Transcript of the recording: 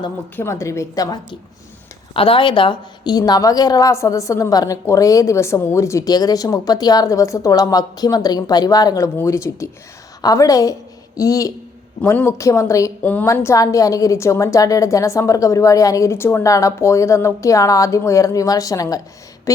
മുഖ്യമന്ത്രി വ്യക്തമാക്കി. അതായത് ഈ നവകേരള സദസ്സെന്നും പറഞ്ഞ് കുറേ ദിവസം ഊര് ചുറ്റി, ഏകദേശം 36 ദിവസത്തോളം മുഖ്യമന്ത്രിയും പരിവാരങ്ങളും ഊര് ചുറ്റി. അവിടെ ഈ മുൻ മുഖ്യമന്ത്രി ഉമ്മൻചാണ്ടി അനുകരിച്ച്, ഉമ്മൻചാണ്ടിയുടെ ജനസമ്പർക്ക പരിപാടി അനുകരിച്ചുകൊണ്ടാണ് പോയതെന്നൊക്കെയാണ് ആദ്യം ഉയർന്ന വിമർശനങ്ങൾ.